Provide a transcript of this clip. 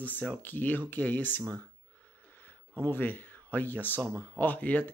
Do céu, que erro que é esse, mano. Vamos ver. Olha só, mano. Ó,